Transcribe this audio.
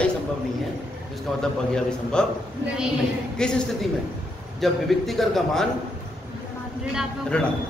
संभव नहीं है, तो इसका मतलब बगिया भी संभव नहीं है। किस स्थिति में? जब विविक्तिकर का मान ऋणात्मक।